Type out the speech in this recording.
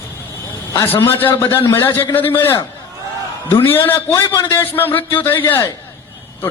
આ સમાચાર બધાને મળ્યા છે કે નથી મળ્યા? દુનિયાના કોઈ પણ દેશમાં મૃત્યુ થઈ જાય તો.